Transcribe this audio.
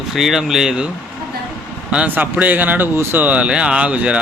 Freedom లేదు. మనం సప్పుడు ఏకనాడు కూర్చోవాలి. ఆగు జర.